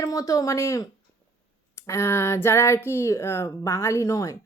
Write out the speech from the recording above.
মতো মানে যারা আর কি বাঙালি নয়।